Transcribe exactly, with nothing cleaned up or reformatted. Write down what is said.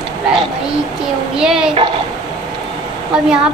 अरे भाई क्या हो गया। अब यहाँ।